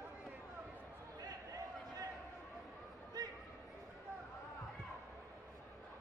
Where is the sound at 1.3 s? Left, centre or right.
Right.